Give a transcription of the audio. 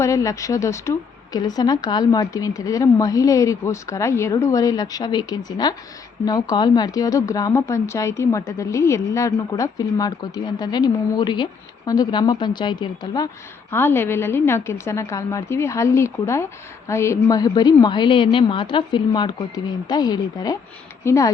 ಲಕ್ಷದಷ್ಟು ಕೆಲಸನ ಕಾಲ್ ಮಾಡ್ತೀವಿ ಅಂತ ಹೇಳಿದರೆ, ಮಹಿಳೆಯರಿಗೋಸ್ಕರ 2.5 ಲಕ್ಷ ವೇಕೆನ್ಸಿನ ನಾವು ಕಾಲ್ ಮಾಡ್ತೀವಿ. ಅದು ಗ್ರಾಮ ಪಂಚಾಯಿತಿ ಮಟ್ಟದಲ್ಲಿ ಎಲ್ಲರನ್ನೂ ಕೂಡ ಫಿಲ್ ಮಾಡ್ಕೋತೀವಿ. ಅಂತಂದರೆ ನಿಮ್ಮ ಊರಿಗೆ ಒಂದು ಗ್ರಾಮ ಪಂಚಾಯಿತಿ ಇರುತ್ತಲ್ವ, ಆ ಲೆವೆಲಲ್ಲಿ ನಾವು ಕೆಲಸನ ಕಾಲ್ ಮಾಡ್ತೀವಿ. ಅಲ್ಲಿ ಕೂಡ ಬರೀ ಮಹಿಳೆಯರನ್ನೇ ಮಾತ್ರ ಫಿಲ್ ಮಾಡ್ಕೋತೀವಿ ಅಂತ ಹೇಳಿದ್ದಾರೆ. ಇನ್ನು.